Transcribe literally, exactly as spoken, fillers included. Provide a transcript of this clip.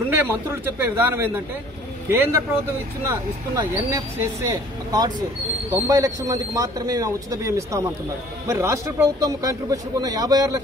ఉండే మంత్రులు చెప్పే విధానం ఏంటంటే కేంద్ర ప్రభుత్వం ఇస్తున్న ఇస్తున్న ఎన్ఎఫ్ఎస్ఏ కార్డ్స్ తొంభై లక్షల మందికి మాత్రమే మేము ఉచిత బియ్యం ఇస్తామంటున్నారు. మరి రాష్ట్ర ప్రభుత్వం కాంట్రిబ్యూషన్ ఉన్న యాభై ఆరు లక్షల.